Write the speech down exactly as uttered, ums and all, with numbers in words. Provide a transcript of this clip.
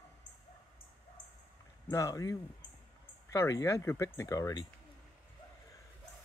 No, you... Sorry, you had your picnic already.